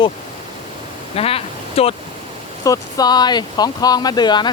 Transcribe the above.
นะฮะจุด สุดซอยของคลองมะเดื่อนะ